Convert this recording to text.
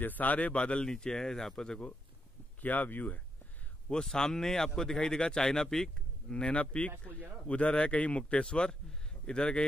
ये सारे बादल नीचे हैं। यहाँ पर देखो क्या व्यू है। वो सामने आपको दिखाई देगा चाइना पीक, नैना पीक, उधर है कहीं मुक्तेश्वर, इधर कहीं।